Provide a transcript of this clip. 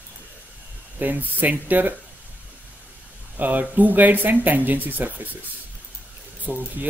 Then center two guides and tangency surfaces. So here